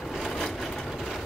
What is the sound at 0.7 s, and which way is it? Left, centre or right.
Vehicle, centre.